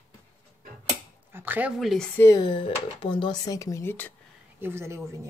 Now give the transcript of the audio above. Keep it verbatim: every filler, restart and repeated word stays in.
Après, vous laissez euh, pendant cinq minutes et vous allez revenir.